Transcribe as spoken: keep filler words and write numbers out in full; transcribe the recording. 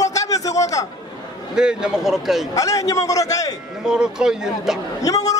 K'a bɛ segin o kan. Ne ye Ɲamakɔrɔka ye. Ale ye Ɲamakɔrɔka ye. Ɲamakɔrɔkaw ye n ta. Ɲamakɔrɔ.